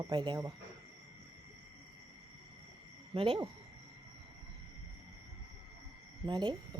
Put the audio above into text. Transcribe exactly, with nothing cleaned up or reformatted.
ไปแล้วปะ มาเร็ว มาเร็ว